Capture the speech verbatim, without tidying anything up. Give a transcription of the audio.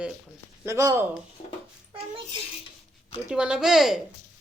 এখন না গো, রুটি বানাবে।